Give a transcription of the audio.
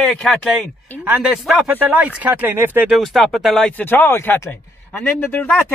Kathleen. And they stop at the lights, Kathleen, if they do stop at the lights at all, Kathleen. And then they do that.